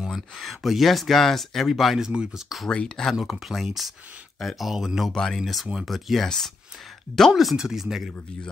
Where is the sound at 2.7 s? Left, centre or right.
Centre.